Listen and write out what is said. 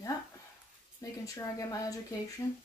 Yeah. Making sure I get my education.